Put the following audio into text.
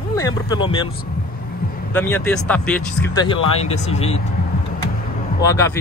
Não lembro, pelo menos, da minha ter esse tapete escrito R-Line desse jeito. O HV.